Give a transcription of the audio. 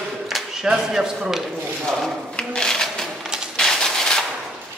Сейчас я вскрою.